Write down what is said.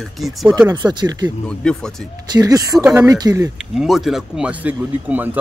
Poto na biso ya Turquie. Donc deux fois te. Turquie suka na mikili. Mbote na Kuma se Glodi Kuma.